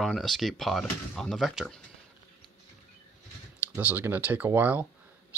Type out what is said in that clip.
Run escape pod on the Vector. This is going to take a while.